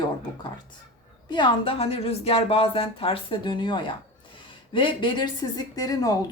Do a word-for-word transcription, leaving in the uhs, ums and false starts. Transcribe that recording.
Bu kart. Bir anda hani rüzgar bazen terse dönüyor ya ve belirsizliklerin olduğu.